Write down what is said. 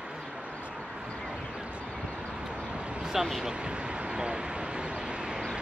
비싸면 이렇게.